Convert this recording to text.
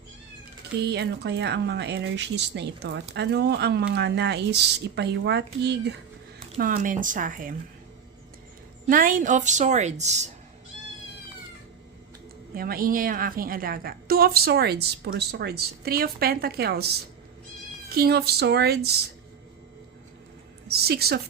Okay, ano kaya ang mga energies na ito? At ano ang mga nais ipahiwatig, mga mensahe? Nine of Swords. Kaya maingay ang aking alaga. Two of Swords, puro swords. Three of Pentacles. King of Swords. Six of